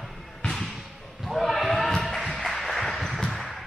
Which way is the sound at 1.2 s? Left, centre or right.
Centre.